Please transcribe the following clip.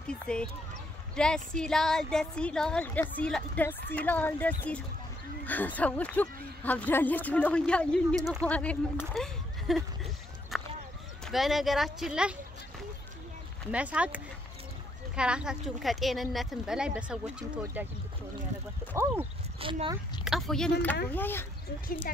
ጊዜ ደስ ይላል፣ ደስ ይላል፣ ደስ ይላል፣ ደስ ይላል፣ ደስ ይላል። ሰዎቹ አብዳለች ብለው እያዩኝ ነው። ማርያምን። በነገራችን ላይ መሳቅ ከራሳችሁም ከጤንነትም በላይ በሰዎችም ተወዳጅ እንድትሆኑ ያደርጓችሁ። ኦ ቀፎ የኔ ቀፎ yeah.